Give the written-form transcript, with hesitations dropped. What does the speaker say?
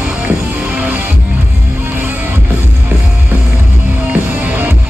(no speech)